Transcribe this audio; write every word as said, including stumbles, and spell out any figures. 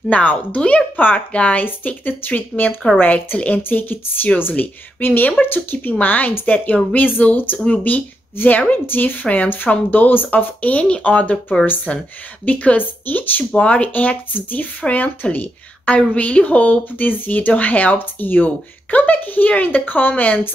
Now, do your part, guys, take the treatment correctly and take it seriously. Remember to keep in mind that your results will be very different from those of any other person because each body acts differently. I really hope this video helped you. Come back here in the comments.